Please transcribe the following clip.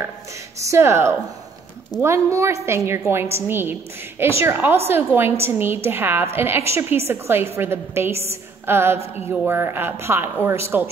So one more thing you're going to need is you're also going to need to have an extra piece of clay for the base of your pot or sculpture.